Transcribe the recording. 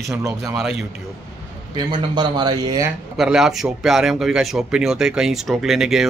Vlogs है हमारा YouTube. Payment number हमारा ये है, कर ले। आप शॉप पे आ रहे हैं, हम कभी कभी शॉप पे नहीं होते, कहीं स्टॉक लेने गए।